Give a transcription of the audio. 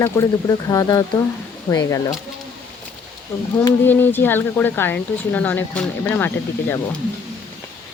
করে দুপুরে খাওয়া দাওয়া তো হয়ে গেল। তো ঘুম দিয়ে নিয়েছি হালকা করে, কারেন্টও ছিল না অনেকক্ষণ। এবারে মাঠের দিকে যাব।